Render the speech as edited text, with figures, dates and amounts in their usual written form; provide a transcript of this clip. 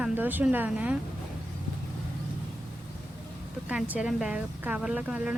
സന്തോഷമുണ്ട് അവന്. ഇപ്പം കാണിച്ചു തരാം. ബാഗ് കവറിലൊക്കെ നല്ലോണം.